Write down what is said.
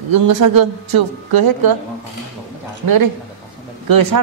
Soi gương, chụp, cười hết cỡ. Nữa đi. Cười sao?